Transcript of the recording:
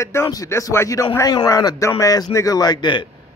Dumb shit. That's why you don't hang around a dumbass nigga like that.